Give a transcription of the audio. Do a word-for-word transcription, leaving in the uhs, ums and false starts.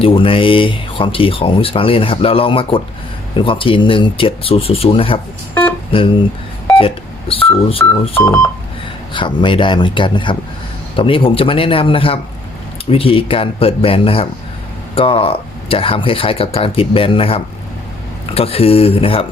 อยู่ในความถี่ของวิสปังเล่นะครับ เราลองมากดเป็นความถี่ หนึ่งเจ็ดศูนย์ศูนย์ศูนย์ นะครับ หนึ่งเจ็ดศูนย์ศูนย์ศูนย์ ครับไม่ได้เหมือนกันนะครับ ตอนนี้ผมจะมาแนะนำนะครับ วิธีการเปิด band นะครับ ก็จะทำคล้ายๆกับการปิด band นะครับ ก็คือนะครับ